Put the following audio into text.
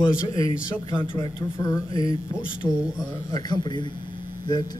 Was a subcontractor for a postal company that